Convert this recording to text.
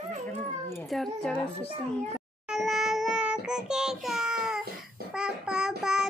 ᱪᱟᱲ ᱪᱟᱲᱮ ᱥᱤᱛᱩᱝ ᱠᱟᱱᱟ᱾